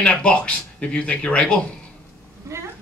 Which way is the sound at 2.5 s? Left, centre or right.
Right.